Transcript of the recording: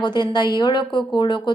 ಆಗೋದ್ರಿಂದ ಏಳೋಕ್ಕೂ ಕೂಳೋಕ್ಕೂ.